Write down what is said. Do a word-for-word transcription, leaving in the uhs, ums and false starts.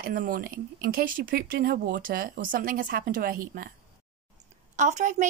In the morning, in case she pooped in her water or something has happened to her heat mat. After I've made